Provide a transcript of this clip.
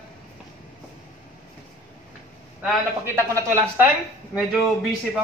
Napakita ko na to last time. Medyo busy pa.